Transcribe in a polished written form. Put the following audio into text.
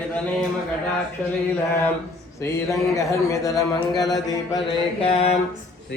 నేమ కటాక్షలీలాం శ్రీరంగహర్మ్యతల మంగళదీపరేఖాం.